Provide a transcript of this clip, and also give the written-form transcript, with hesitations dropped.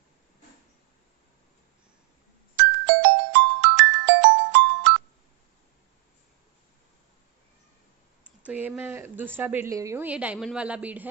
तो ये मैं दूसरा बीड ले रही हूँ, ये डायमंड वाला बीड है।